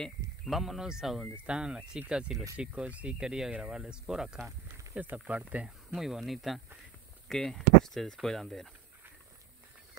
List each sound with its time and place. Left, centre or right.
0.0 s speech: centre
4.5 s a sound: right
4.9 s speech: centre
5.9 s speech: centre